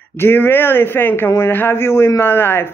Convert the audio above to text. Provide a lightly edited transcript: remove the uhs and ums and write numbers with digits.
Do you really think I'm going to have you in my life?